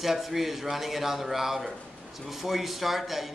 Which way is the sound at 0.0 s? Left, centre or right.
Centre.